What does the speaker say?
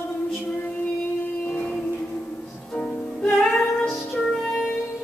Trees bear a strange.